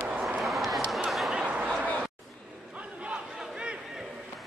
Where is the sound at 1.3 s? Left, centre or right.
Centre.